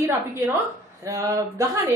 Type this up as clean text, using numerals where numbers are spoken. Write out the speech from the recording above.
අපි කියනවා ගහණය.